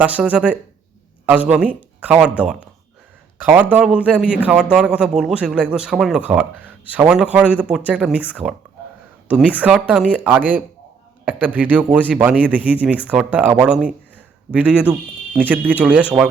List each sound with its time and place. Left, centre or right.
0.0 s a man's voice: centre